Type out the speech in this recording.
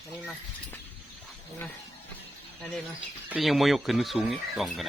มานี่มา นี่มา อันนี้มา ก็ยังบ่ยกขึ้นสูงนี่กล้องกันนะ